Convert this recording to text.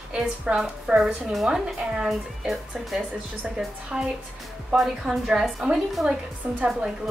Is from Forever 21, and it's like this. It's just like a tight bodycon dress. I'm waiting for like some type of like